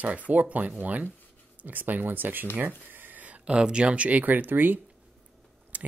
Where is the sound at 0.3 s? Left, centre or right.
Right.